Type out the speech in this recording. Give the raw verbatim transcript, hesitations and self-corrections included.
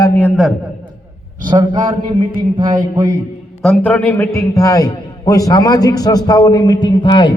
ની અંદર સરકારની મિટિંગ થાય, કોઈ તંત્રની મિટિંગ થાય, કોઈ સામાજિક સંસ્થાઓની મિટિંગ થાય.